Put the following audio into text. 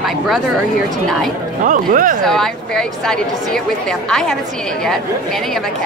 My brother are here tonight. Oh, good. So I'm very excited to see it with them. I haven't seen it yet. Many of the